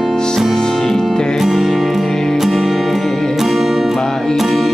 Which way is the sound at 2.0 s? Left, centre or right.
Centre.